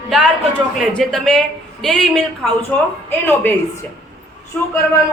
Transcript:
Dark chocolate, જે તમે dairy milk ખાવ છો એનો બેઝ છે. શું કરવાનું?